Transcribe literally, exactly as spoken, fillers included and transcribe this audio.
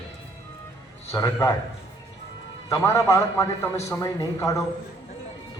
શરદભાઈ, તમારા બાળક માટે તમે સમય નહીં કાઢો.